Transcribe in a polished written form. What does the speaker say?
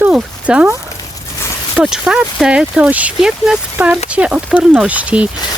Co? Po czwarte, to świetne wsparcie odporności.